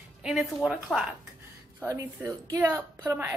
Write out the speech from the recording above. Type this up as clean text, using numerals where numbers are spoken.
And it's 1 o'clock. So I need to get up, put on my